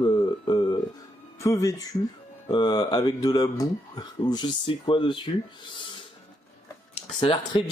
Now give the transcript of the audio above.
peu vêtu, avec de la boue ou je sais quoi dessus. Ça a l'air très